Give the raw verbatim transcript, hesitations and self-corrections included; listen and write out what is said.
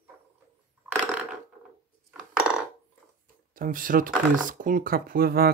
Tam w środku jest kulka, pływak.